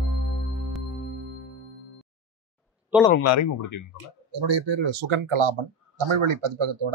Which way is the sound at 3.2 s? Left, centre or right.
Left.